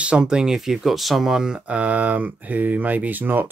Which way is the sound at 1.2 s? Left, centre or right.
Centre.